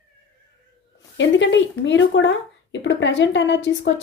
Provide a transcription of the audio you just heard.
ఎందుకంటే మీరు కూడా ఇప్పుడు ప్రజెంట్ ఎనర్జీస్కి.